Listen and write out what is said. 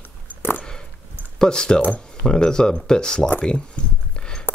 But still, it is a bit sloppy.